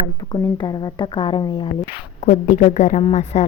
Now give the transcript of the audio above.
కలుపుకున్న తర్వాత కారం వేయాలి. కొద్దిగా గరం మసాలా.